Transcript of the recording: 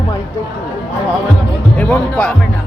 এবং।